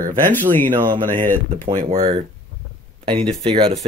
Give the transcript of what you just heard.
Eventually, you know, I'm going to hit the point where I need to figure out a